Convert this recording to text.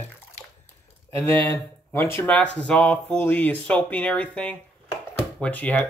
And then once your mask is all fully soapy and everything, what you have.